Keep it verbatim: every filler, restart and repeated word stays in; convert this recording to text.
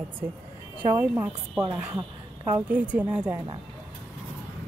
যাচ্ছে। সবাই মাস্ক পরা, কাউকেই চেনা যায় না।